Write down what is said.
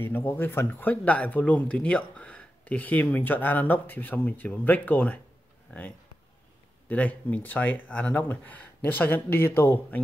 Thì nó có cái phần khuếch đại volume tín hiệu. Thì khi mình chọn analog thì xong mình chỉ bấm Reco này. Đấy. Từ đây mình xoay analog này. Nếu xoay sang digital anh.